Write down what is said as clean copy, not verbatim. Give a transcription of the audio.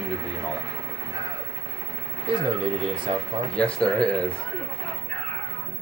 Nudity and all that. There's no nudity in South Park. Yes, there is.